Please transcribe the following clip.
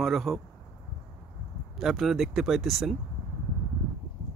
সমারোহ আপনারা দেখতে পাইতেছেন।